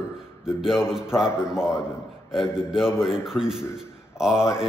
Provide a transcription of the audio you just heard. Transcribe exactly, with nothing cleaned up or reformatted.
The devil's profit margin as the devil increases. All